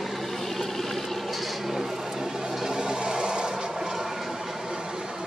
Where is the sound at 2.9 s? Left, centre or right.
Right.